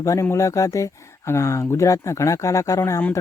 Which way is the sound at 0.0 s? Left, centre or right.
Left.